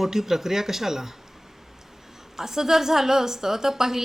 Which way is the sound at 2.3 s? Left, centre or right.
Centre.